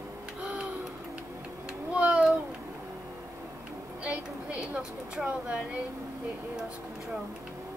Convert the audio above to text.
Whoa! They completely lost control there. They completely lost control.